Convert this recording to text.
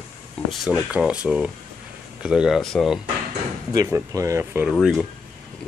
My center console, because I got some different plan for the Regal.